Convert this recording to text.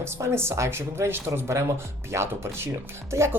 Експенеса, а якщо конкретніше, то розберемо п'яту причину. Та як